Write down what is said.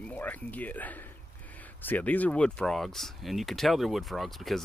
More I can get. So yeah, these are wood frogs, and you can tell they're wood frogs because